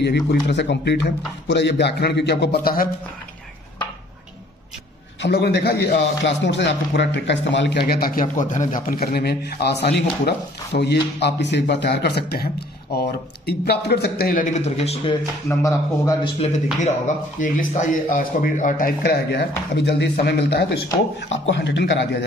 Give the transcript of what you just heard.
ये भी पूरी तरह से कंप्लीट है पूरा ये व्याकरण, क्योंकि आपको पता है हम लोगों ने देखा ये क्लास नोट्स है, आपको पूरा ट्रिक का इस्तेमाल किया गया ताकि आपको अध्ययन अध्यापन करने में आसानी हो पूरा। तो ये आप इसे एक बार तैयार कर सकते हैं और प्राप्त कर सकते हैं। लर्निंग विद दुर्गेश के नंबर आपको होगा, डिस्प्ले पे दिख भी रहा होगा। ये इंग्लिश का ये इसको अभी टाइप कराया गया है, अभी जल्दी समय मिलता है तो इसको आपको हैंड रिटन करा दिया जाएगा।